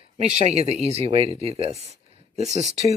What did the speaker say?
Let me show you the easy way to do this. This is 2